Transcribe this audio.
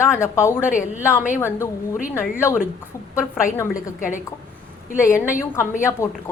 அந்த பவுடர் எல்லாமே வந்து ஊறி நல்ல ஒரு சூப்பர் ஃப்ரை நம்மளுக்கு கிடைக்கும். இல்லை எண்ணெயும் கம்மியாக போட்டிருக்கோம்.